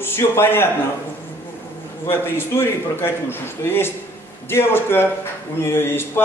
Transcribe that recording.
Все понятно в этой истории про Катюшу, что есть девушка, у нее есть